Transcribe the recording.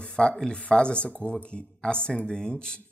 Ele faz essa curva aqui ascendente.